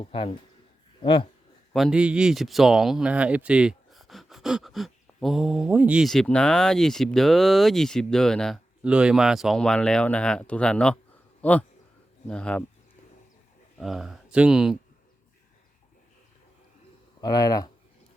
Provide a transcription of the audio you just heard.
ทุกท่าน เออ วันที่22นะฮะ FC โอ้ย20นะ20เด้อ20เด้อนะ เลยมา2วันแล้วนะฮะทุกท่านเนาะเออ นะครับ ซึ่ง อะไรล่ะ